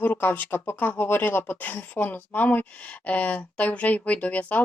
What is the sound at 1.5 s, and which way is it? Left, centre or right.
Speech, left.